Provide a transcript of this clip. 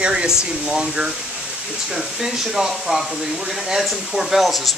Area seem longer. It's going to finish it off properly. We're going to add some corbels as